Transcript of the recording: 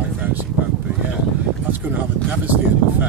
£5,000 per year. That's going to have a devastating effect.